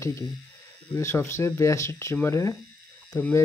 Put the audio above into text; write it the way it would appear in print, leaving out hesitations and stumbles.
ठीक है। ये सबसे बेस्ट ट्रिमर है। तो मैं।